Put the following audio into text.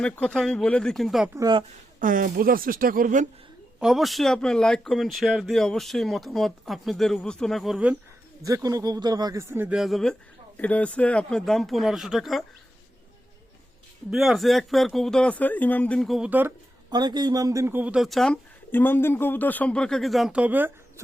অনেক কথা আমি বলে দিই, কিন্তু আপনারা বোঝার চেষ্টা করবেন। অবশ্যই আপনার like, comment, share দিয়ে অবশ্যই মতামত আপনাদের উপস্থাপনা করবেন। যে কোনো কবুতর পাকিস্তানি দেওয়া যাবে। এটা হচ্ছে আপনার দাম 1500 টাকা। বিয়ার এক পেয়ার কবুতর আছে, ইমামদিন কবুতর। অনেকে ইমামদিন কবুতর চান। ইমামদিন কবুতর সম্পর্কে আগে জানতে হবে।